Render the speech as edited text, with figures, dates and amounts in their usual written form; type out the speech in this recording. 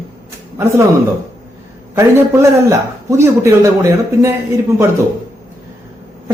മനസ്സിലാവുന്നുണ്ടോ? കഴിഞ്ഞ പിള്ളേരല്ല, പുതിയ കുട്ടികളുടെ കൂടെയാണ് പിന്നെ ഇരിപ്പും പഠിത്തവും.